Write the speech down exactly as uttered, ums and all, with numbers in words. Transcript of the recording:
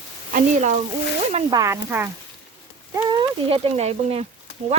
อันนี้เราอุ้ยมันบานค่ะ จ้าสิเฮ็ดจังไดเบิ่งเนี่ยหมู่ว่า